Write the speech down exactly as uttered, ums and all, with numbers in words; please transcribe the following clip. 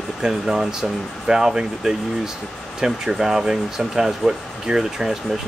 Depended on some valving that they used, temperature valving, sometimes what gear the transmission.